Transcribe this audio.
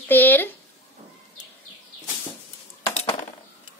তেল।